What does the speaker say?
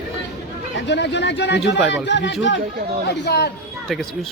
রিজুর পায় বল, রিজু থেকে।